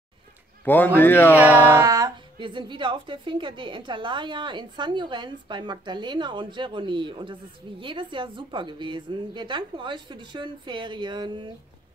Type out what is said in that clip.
Bon dia! Wir sind wieder auf der Finca de Entalaya in San Llorenç bei Magdalena und Jeroni. Und das ist wie jedes Jahr super gewesen. Wir danken euch für die schönen Ferien.